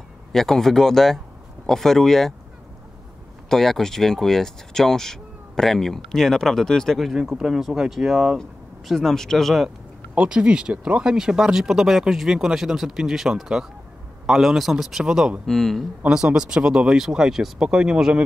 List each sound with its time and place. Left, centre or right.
0.3 s speech: centre
3.4 s speech: centre
7.0 s speech: centre
9.1 s speech: centre
10.1 s speech: centre
15.4 s speech: centre
16.1 s speech: centre